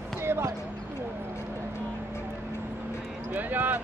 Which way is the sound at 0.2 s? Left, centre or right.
Right.